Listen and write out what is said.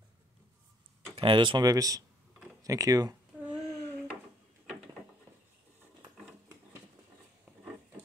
Can I have this one, babies? Thank you.